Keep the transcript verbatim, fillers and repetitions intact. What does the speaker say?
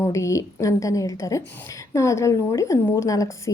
ನೋಡಿ ಅಂತಲೇ ಹೇಳ್ತಾರೆ. ನಾವು ಅದ್ರಲ್ಲಿ ನೋಡಿ ಒಂದು ಮೂರು ನಾಲ್ಕು.